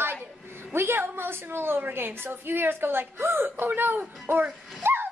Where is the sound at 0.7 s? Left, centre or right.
Right.